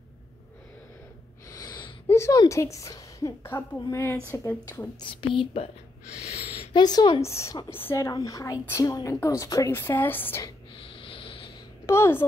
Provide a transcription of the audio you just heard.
This one takes a couple minutes to get to its speed, but this one's set on high too, and it goes pretty fast. Blows a